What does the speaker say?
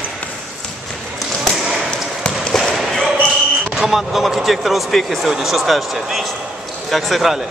Команда Дом архитектора успехи сегодня, что скажете? Отлично. Как сыграли?